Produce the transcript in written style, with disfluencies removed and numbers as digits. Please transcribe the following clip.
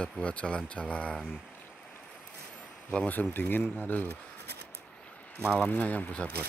Buat jalan-jalan. Kalau musim dingin, aduh, malamnya yang bisa buat.